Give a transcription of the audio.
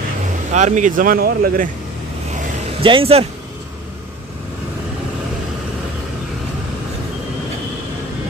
Army के जवान और लग रहे हैं। जय हिंद सर।